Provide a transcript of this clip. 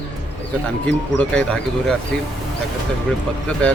त्याच्यात आणखीन पुढं काही धागेदोरे असतील, त्याकरता वेगळे पथकं तयार.